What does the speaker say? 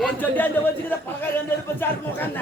உன் சொல்லி அந்த வச்சுக்கிற பழக்கம் எந்த பச்சா இருக்கணும் உட்காந்து.